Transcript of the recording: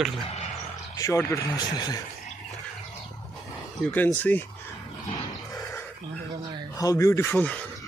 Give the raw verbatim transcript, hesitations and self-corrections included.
में शॉर्टकट रास्ते से। You can see how beautiful.